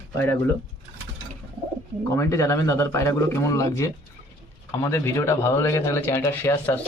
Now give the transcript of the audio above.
পায়রাগুলো। কমেন্টে জানাবেন দাদার পায়রাগুলো কেমন লাগছে। আমাদের ভিডিওটা ভালো লেগে থাকলে চ্যানেলটা শেয়ার, সাবস্ক্রাইব।